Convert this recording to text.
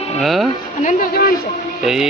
હા. અને અંદર જવાનું છે. એ.